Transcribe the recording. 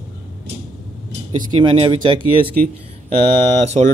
इसकी मैंने अभी चेक की है, इसकी सोलर।